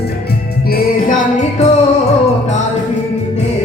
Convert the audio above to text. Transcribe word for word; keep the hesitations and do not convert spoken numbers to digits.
কে জানি তো তার পিড়িতে।